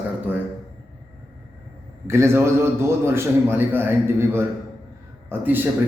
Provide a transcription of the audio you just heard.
करतो आहे. गेले जवळजवळ 2 वर्ष ही मालिका INTVवर अतिशय.